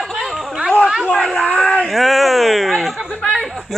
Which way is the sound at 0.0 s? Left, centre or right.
Centre.